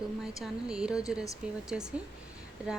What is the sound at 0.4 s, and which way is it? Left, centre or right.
Speech, centre.